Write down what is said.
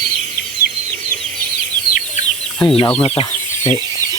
Ay, naog na ta. Kay.